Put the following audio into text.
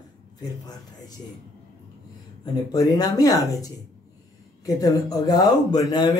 ફેરફાર થાય છે અને પરિણામ એ આવે છે કે તમે અગાઉ બનાવે.